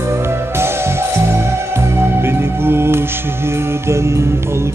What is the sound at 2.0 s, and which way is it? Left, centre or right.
Music, right.